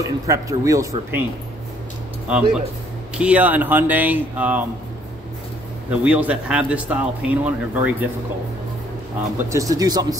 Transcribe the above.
And prep their wheels for paint. But Kia and Hyundai, the wheels that have this style paint on it are very difficult. But just to do something